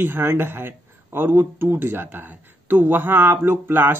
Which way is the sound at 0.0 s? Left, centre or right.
Right.